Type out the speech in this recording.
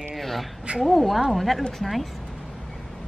Oh wow, that looks nice.